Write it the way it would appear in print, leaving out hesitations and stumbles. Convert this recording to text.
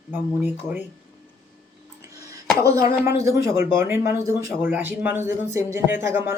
বা মনে করে। সকল ধর্মের মানুষ দেখুন, সকল বর্ণের মানুষ দেখুন, সকল রাশির মানুষ দেখুন, সেম জেন্ডারে থাকা মানুষ।